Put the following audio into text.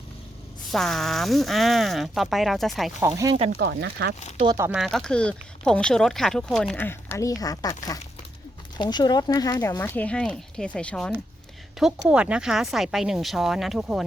3ต่อไปเราจะใส่ของแห้งกันก่อนนะคะ ตัวต่อมาก็คือผงชูรสค่ะทุกคนอ่ะอาลี่ค่ะตักค่ะ ผงชูรสนะคะ เดี๋ยวมาเทให้เทใส่ช้อน ทุกขวดนะคะ ใส่ไป 1 ช้อนนะทุกคน